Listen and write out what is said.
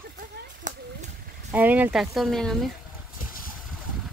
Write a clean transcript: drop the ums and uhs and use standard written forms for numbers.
Ahí viene el tractor, miren, amigos.